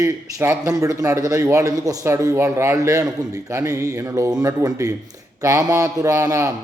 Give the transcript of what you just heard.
శ్రాద్ధం పెడుతున్నాడు కదా, ఇవాళ ఎందుకు వస్తాడు, ఇవాళ రాళ్లే అనుకుంది. కానీ ఈయనలో ఉన్నటువంటి కామాతురానాం.